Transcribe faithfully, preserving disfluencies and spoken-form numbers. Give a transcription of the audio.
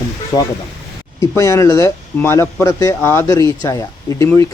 സ്വാഗതം. ഇപ്പം ഞാനുള്ളത് മലപ്പുറത്തെ ആദ്യ റീച്ചായ ഇടിമുഴി.